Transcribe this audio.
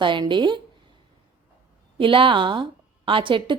ఇలా ఆ చెట్టు.